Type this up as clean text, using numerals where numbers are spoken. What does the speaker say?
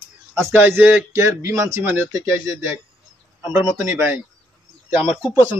আজকে এই যে কের বিমান সিমানের থেকে এই যে দেখ, আমরার মতনই ভাই, তে আমার খুব পছন্দ।